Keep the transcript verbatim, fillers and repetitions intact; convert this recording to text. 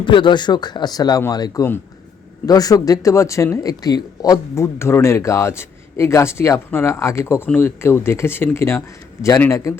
প্রিয় দর্শক, আসসালামু আলাইকুম। দর্শক, দেখতে পাচ্ছেন একটি অদ্ভুত ধরনের গাছ। এই গাছটি আপনারা আগে কখনো কেউ দেখেছেন কিনা জানি না, কিন্তু।